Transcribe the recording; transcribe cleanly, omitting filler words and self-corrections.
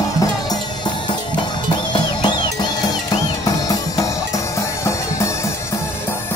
(no speech)